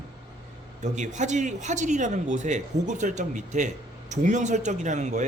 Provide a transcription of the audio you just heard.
여기 화질이라는 곳에 고급 설정 밑에 조명 설정이라는 거에.